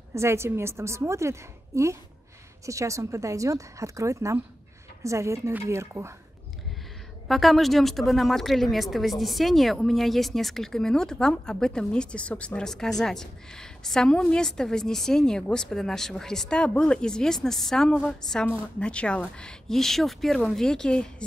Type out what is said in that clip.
За этим местом смотрит, и сейчас он подойдет, откроет нам заветную дверку. Пока мы ждем, чтобы нам открыли место Вознесения, у меня есть несколько минут вам об этом месте, собственно, рассказать. Само место Вознесения Господа нашего Христа было известно с самого-самого начала. Еще в первом веке.